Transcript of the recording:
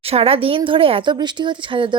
সারা দিন ধরে এত বৃষ্টি হচ্ছে, ছাদের।